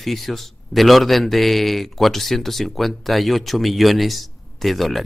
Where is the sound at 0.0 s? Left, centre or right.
Centre.